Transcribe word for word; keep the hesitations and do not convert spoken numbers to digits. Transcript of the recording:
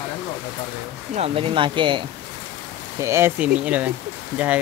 No, vení más que que ese mira, ya.